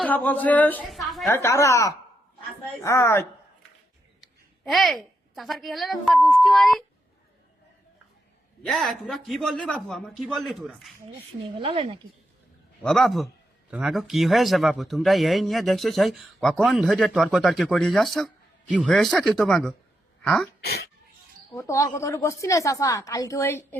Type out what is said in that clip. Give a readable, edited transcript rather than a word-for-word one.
কথা বলছিস? হ্যাঁ, কারা? এই। এই চাচার কি হলো না? চাচার গোষ্ঠী মারি। এ, তোরা কি বললি বাপু? আমার কি বললি তোরা? শুনে ফেলালে নাকি? ও বাপু, তোমাকে কি হয়েছে বাপু? তোমরা এই নিয়ে দেখছো সেই কখন ধরে তর্ক তর্কি করে যাচ্ছ, কি হয়েছে কি তোমাকে? হ্যাঁ। ও তো আর কত করছি না চাচা, কালকে ওই।